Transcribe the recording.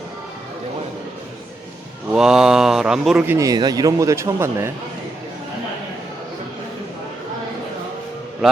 와, 람보르기니. 나 이런 모델 처음 봤네.